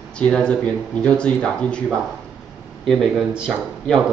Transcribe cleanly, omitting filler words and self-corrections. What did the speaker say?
接在这边，你就自己打进去吧，因为每个人想要的。